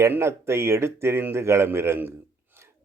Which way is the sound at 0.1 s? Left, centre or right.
Right.